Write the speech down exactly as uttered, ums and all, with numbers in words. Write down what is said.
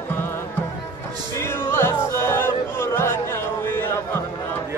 Aman. Și lasă burania, ui, aman.